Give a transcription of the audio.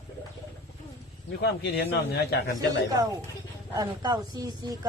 มีความคิดเห็นนอกเหนือจากกันจังไดบ่ 49อัน9449